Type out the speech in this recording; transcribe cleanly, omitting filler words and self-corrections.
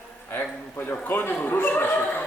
A jakbym powiedział, koniu, rusz na się.